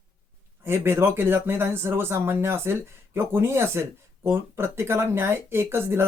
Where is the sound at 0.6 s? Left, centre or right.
Right.